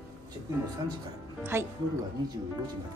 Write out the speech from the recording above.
チェックインも3時から。はい。夜は25時まで。